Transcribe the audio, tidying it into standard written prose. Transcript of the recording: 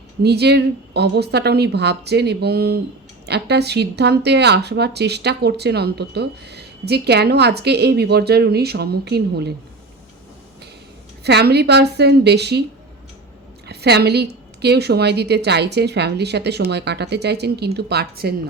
নিজের অবস্থাটা উনি ভাবছেন এবং একটা সিদ্ধান্তে আসবার চেষ্টা করছেন অন্তত, যে কেন আজকে এই বিপর্যয়ের উনি সম্মুখীন হলেন। ফ্যামিলি পার্সন বেশি, ফ্যামিলিকেও সময় দিতে চাইছেন, ফ্যামিলির সাথে সময় কাটাতে চাইছেন, কিন্তু পারছেন না।